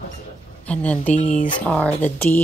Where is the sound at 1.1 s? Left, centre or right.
Left.